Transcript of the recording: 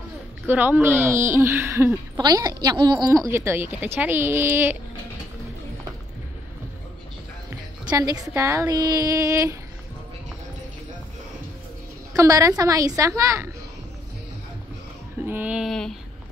Kuromi. Pokoknya yang ungu-ungu gitu ya, kita cari. Cantik sekali. Kembaran sama Aisyah nggak? Nih.